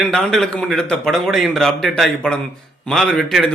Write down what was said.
2 ஆண்டுகளுக்கு முன் எடுத்த படம் கூட இன்று அப்டேட் ஆகி படம் மாபெரும் வெற்றி அடைந்து.